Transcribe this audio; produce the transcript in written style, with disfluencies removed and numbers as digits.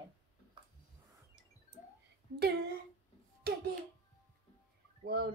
Wow.